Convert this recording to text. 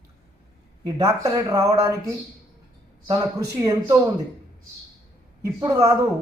ఈ డాక్టరేట్ రావడానికి తన కృషి ఎంతో ఉంది. ఇప్పుడు కాదు.